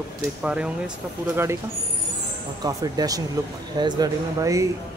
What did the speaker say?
देख पा रहे होंगे इसका पूरा गाड़ी का, और काफ़ी डैशिंग लुक है इस गाड़ी में भाई।